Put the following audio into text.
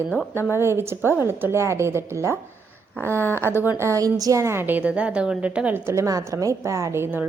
നമ്മൾ വേവിച്ചപ്പോൾ വെളുത്തുള്ളി ആഡ് ചെയ്തിട്ടില്ല. അതുകൊണ്ട് ഇഞ്ചിയാണ് ആഡ് ചെയ്തത്. അതുകൊണ്ടിട്ട് വെളുത്തുള്ളി മാത്രമേ ഇപ്പോൾ ആഡ് ചെയ്യുന്നുള്ളൂ.